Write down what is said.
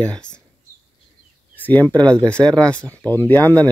Siempre las becerras, donde andan.